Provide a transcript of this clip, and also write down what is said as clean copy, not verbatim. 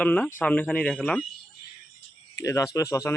না, সামনেখানেই দেখালাম। এই দাসপুরের শ্মশান।